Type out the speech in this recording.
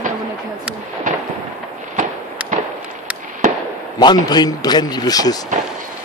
Mann, brennen die beschissen.